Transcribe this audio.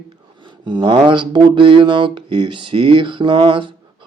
Наш будинок і всіх нас.